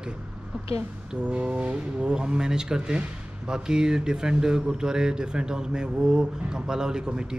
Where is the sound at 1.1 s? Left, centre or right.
Right.